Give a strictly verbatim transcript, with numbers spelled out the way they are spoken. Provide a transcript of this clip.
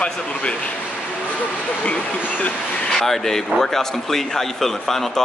Spice up a little bit. All right, Dave, the workout's complete. How you feeling? Final thoughts?